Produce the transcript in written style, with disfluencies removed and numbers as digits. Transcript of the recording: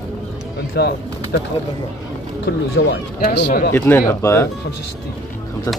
أنثى ذكر كله زواج. اتنين حبة. 65.